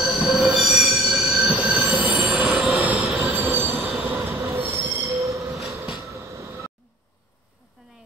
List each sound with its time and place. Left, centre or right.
0.0 s train: centre
0.5 s train wheels squealing: centre
1.7 s train wheels squealing: right
2.7 s train wheels squealing: right
3.8 s train: centre
4.1 s train wheels squealing: right
5.1 s train: right
6.0 s vehicle: right